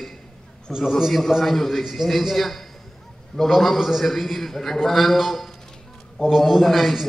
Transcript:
Sus 200 años de existencia, lo vamos a seguir recordando como una institución.